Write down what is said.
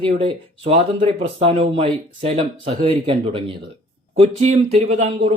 ഇന്ത്യയുടെ സ്വാതന്ത്ര്യ പ്രസ്ഥാനവുമായി സേലം സഹകരിക്കാൻ തുടങ്ങിയത്. കൊച്ചിയും തിരുവിതാംകൂറും.